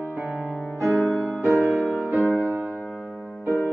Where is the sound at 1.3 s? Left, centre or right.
Centre.